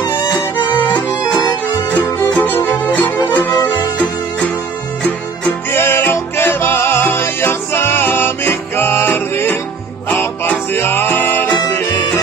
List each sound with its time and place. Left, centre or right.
0.4 s music: left
3.5 s music: left
5.0 s music: centre